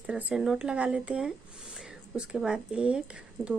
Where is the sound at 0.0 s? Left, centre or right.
Centre.